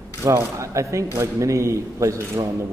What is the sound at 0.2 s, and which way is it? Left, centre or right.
A man's voice, right.